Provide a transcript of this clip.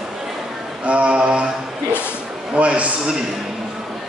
啊，我的师龄。